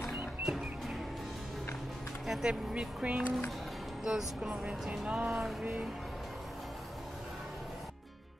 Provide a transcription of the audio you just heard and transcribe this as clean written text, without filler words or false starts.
Tem até BB Cream, 12,99.